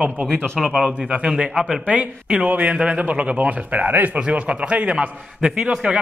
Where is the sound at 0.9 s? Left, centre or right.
Right.